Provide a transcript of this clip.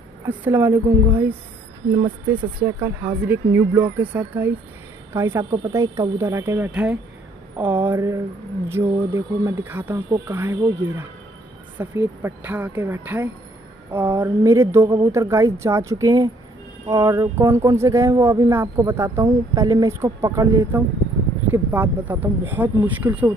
अस्सलाम वालेकुम गाइस, नमस्ते, सत श्री अकाल। हाजिर एक न्यू ब्लॉग के साथ। गाइस आपको पता है एक कबूतर आके बैठा है और जो देखो मैं दिखाता हूँ आपको कहाँ है वो। ये रहा सफ़ेद पट्ठा आके बैठा है और मेरे दो कबूतर गाइस जा चुके हैं और कौन कौन से गए हैं वो अभी मैं आपको बताता हूँ। पहले मैं इसको पकड़ लेता हूँ, उसके बाद बताता हूँ। बहुत मुश्किल से।